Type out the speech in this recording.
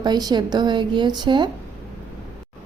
সেদ্ধ হয়ে গিয়েছে।